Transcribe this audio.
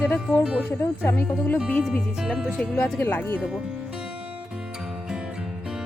যেটা করবো সেটা হচ্ছে আমি কতগুলো বীজ ভিজিয়েছিলাম, তো সেগুলো আজকে লাগিয়ে দেবো।